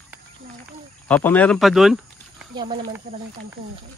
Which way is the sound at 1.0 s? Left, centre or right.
Centre.